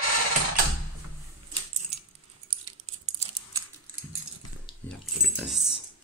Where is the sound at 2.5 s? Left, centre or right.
Centre.